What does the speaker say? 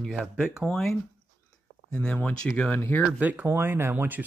You have Bitcoin, and then once you go in here, Bitcoin, and once you